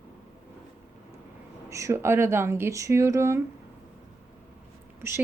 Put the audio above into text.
Şu aradan geçiyorum. Bu